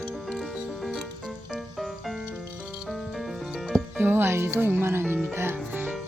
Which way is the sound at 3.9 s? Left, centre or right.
Right.